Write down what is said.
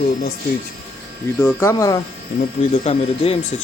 У нас стоїть відеокамера, і ми по відеокамері дивимося.